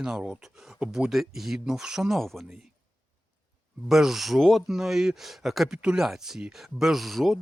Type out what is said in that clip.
Народ буде гідно вшанований. Без жодної капітуляції, без жодної.